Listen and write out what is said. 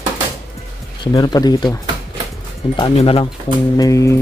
So meron pa dito. Puntaan nyo na lang kung may.